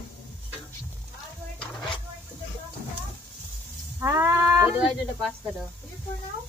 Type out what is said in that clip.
Where do I do the pasta though?